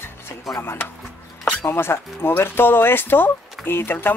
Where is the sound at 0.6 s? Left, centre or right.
Left.